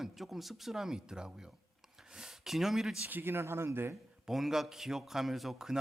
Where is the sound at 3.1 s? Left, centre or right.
Right.